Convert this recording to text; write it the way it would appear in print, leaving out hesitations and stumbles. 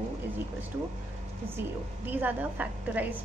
is equals to 0. These are the factorized